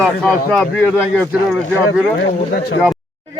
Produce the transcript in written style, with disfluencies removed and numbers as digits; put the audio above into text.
Kasna bir yerden getiriyorlar, şey yapıyorlar.